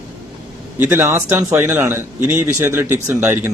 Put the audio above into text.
ഇത് last and final ആണ്. ഇനി ഈ വിഷയത്തിൽ ടിപ്സ് ഉണ്ടായിരിക്കുന്നതല്ല.